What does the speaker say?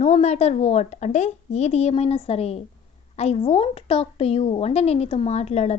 No matter what అంటే ఏది ఏమైనా సరే. I won't talk to you అంటే నేను నీతో మాట్లాడను.